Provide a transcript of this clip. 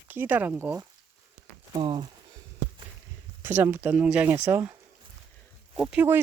끼다란 거, 부자묵단 농장에서 꽃피고.